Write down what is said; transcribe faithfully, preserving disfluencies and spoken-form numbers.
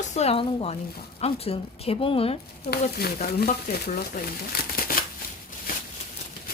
써야 하는 거 아닌가. 아무튼 개봉을 해보겠습니다. 은박지에 둘러싸인 거.